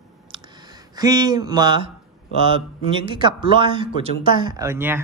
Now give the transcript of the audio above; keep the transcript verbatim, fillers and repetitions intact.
Khi mà uh, những cái cặp loa của chúng ta ở nhà.